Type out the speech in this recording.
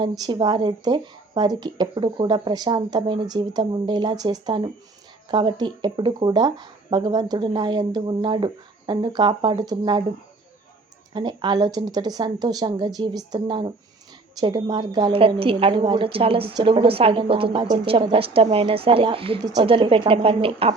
మంచి వారైతే వారికి ఎప్పుడు కూడా ప్రశాంతమైన జీవితం ఉండేలా చేస్తాను. కాబట్టి ఎప్పుడు కూడా భగవంతుడు నా యందు ఉన్నాడు, నన్ను కాపాడుతున్నాడు అనే ఆలోచనతో సంతోషంగా జీవిస్తున్నాను. చెడు మార్గాలలోని వెళ్ళే ప్రతి అడుగు కూడా చాలా వారికి బుద్ధి సులువుగా చెప్పడం కూడా నా సాగిపోతుంది. కొంచెం బాధ్యతే కదా. కష్టమైనా సరే అలా బుద్ధి చెప్పే మొదలుపెట్టిన పనిని. క్రమంలో.